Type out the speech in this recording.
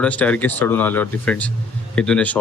Staircase चढून आल्यावरती friends, इथून हे.